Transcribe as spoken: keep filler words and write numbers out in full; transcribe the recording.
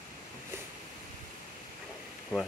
Voilà.